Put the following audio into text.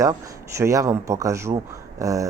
Що я вам покажу.